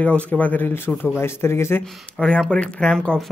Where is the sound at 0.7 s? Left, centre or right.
Left.